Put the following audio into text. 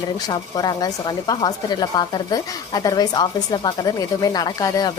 Shop போகிறாங்க. So கண்டிப்பாக ஹாஸ்பிட்டலில் பார்க்குறது, அதர்வைஸ் ஆஃபீஸில் பார்க்குறதுன்னு எதுவுமே நடக்காது.